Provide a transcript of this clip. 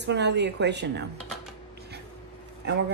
This one out of the equation now. And we're